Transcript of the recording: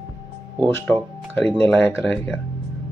वो स्टॉक खरीदने लायक रहेगा।